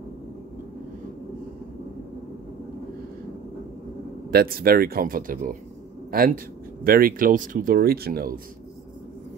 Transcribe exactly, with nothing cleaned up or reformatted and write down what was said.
That's very comfortable and very close to the originals.